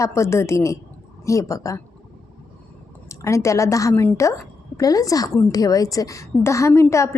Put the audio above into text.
या पद्धतीने हे बघा, आणि त्याला 10 मिनटं आपल्याला झाकून ठेवायचं. 10 मिनटं.